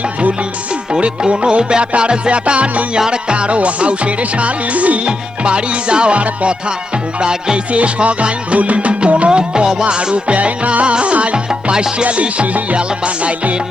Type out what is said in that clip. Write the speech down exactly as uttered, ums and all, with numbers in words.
ভুলি। ওরে কোনো বেটার জেটা নিয়ার কারো হাউসের শালি, বাড়ি যাওয়ার কথা ওরা গেছে সগাই ভুলি। কোনো কবার উপায় নাই, পাশিয়ালি শিয়াল বানাইলে।